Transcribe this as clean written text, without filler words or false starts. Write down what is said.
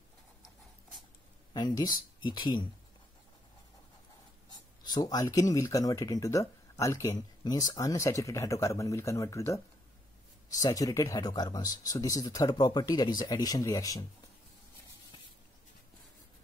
and this ethene. So alkene will convert it into the alkane, means unsaturated hydrocarbon will convert to the saturated hydrocarbons. So this is the third property, that is the addition reaction.